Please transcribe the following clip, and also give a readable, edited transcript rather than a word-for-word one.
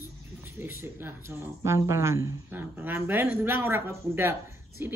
Sik lah, so. Pelan-pelan. Pelan-pelan bae nek dulang ora kok Bunda.